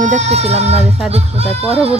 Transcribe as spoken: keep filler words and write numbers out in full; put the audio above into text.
দেখতেছিলাম না যে সাদিক কোথায়। পরবর্তী।